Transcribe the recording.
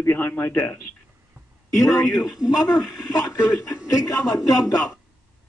Behind my desk. You know, you motherfuckers think I'm a dum-dum.